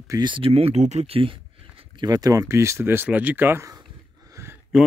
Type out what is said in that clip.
Pista de mão dupla aqui, que vai ter uma pista desse lado de cá e uma